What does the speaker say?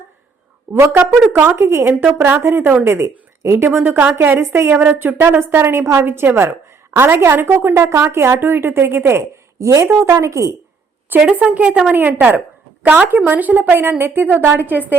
ఒకప్పుడు కాకికి ఎంతో ప్రాధాన్యత ఉండేది. ఇంటి ముందు కాకి అరిస్తే ఎవరో చుట్టాలొస్తారని భావించేవారు. అలాగే అనుకోకుండా కాకి అటు ఇటు తిరిగితే ఏదో దానికి చెడు సంకేతమని అంటారు. కాకి మనుషులపైన నెత్తితో దాడి చేస్తే